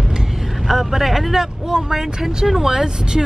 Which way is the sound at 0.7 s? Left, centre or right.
Centre.